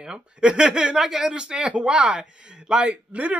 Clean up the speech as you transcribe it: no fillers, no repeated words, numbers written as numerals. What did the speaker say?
And I can understand why. Like, literally.